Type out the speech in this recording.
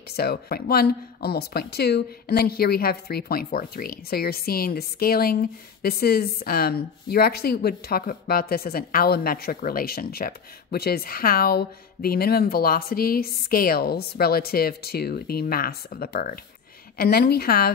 So 0.1, almost 0.2, and then here we have 3.43. So you're seeing the scaling. This is, you actually would talk about this as an allometric relationship, which is how the minimum velocity scales relative to the mass of the bird. And then we have